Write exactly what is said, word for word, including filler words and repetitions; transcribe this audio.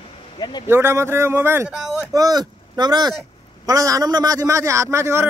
एउटा मात्रै हो मोबाइल। ओ नवराज, फलास हानौँ न माथि माथि, हात माथि गर।